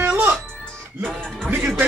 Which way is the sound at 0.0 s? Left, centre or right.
Right.